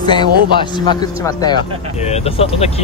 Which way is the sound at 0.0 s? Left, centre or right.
Centre.